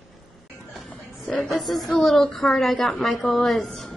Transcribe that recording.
So this is the little card I got Michael as